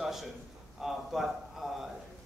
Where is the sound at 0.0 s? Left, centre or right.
Centre.